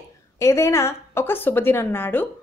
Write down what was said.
ఏదైనా ఒక శుభదినం నాడు.